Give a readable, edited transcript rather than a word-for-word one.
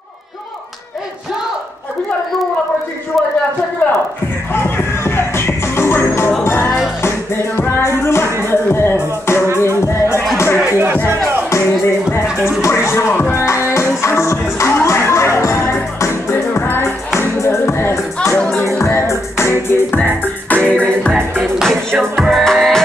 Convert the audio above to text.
Come on and jump. Hey, we got a new one I'm going to teach you right now. Check it out. To the right, keep it right, to the left, don't get left, take it back, baby, back and get your praise. To the right, keep it right, to the left, don't get left, take it back, baby, back and get your praise.